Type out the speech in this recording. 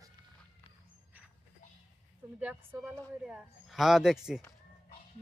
তুমি দেখছো ভালো হইরা? হ্যাঁ দেখছি।